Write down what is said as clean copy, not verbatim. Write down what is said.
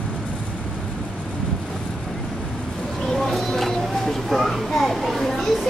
Here's a problem.